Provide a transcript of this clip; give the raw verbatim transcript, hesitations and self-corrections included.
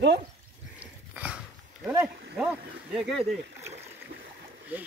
देख देख।